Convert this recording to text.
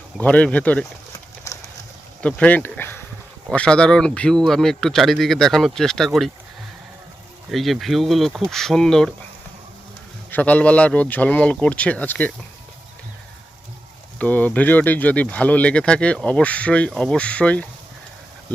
ঘরের ভেতরে। তো ফ্রেন্ড, অসাধারণ ভিউ, আমি একটু চারিদিকে দেখানোর চেষ্টা করি। এই যে ভিউগুলো খুব সুন্দর, সকালবেলা রোদ ঝলমল করছে আজকে। তো ভিডিওটি যদি ভালো লেগে থাকে অবশ্যই অবশ্যই।